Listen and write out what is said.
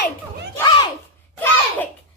Cake! Cake!